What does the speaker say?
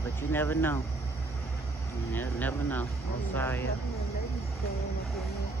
But you never know. You never know. Oh, sorry.